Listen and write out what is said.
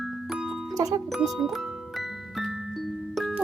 가지가 생각보다 많이 심한데?